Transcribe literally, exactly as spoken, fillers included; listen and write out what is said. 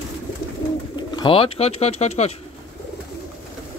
Chodź, chodź, chodź, chodź, chodź.